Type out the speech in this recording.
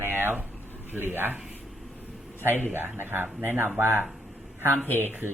แล้วเหลือ ใช้เหลือนะครับ แนะนำว่าห้ามเทคืน